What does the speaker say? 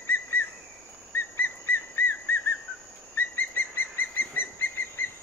(no speech)